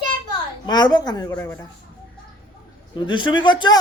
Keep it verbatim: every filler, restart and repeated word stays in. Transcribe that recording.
মারবো কানের গোড়ায় বেটা। তুমি দুষ্টুমি করছো?